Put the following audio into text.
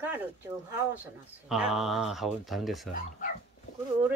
가루 저 하원서 났어요. 아, 하원 다른 데서. 그리고.